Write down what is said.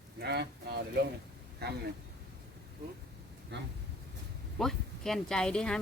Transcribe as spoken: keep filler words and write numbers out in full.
นะเอาเดี๋ยวลงนี่ทำนี่ ทำ โอ้ยแค้นใจเด้ฮะ.